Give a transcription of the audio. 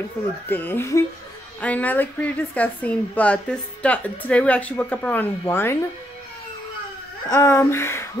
For the day. I know I look pretty disgusting, but today we actually woke up around 1. We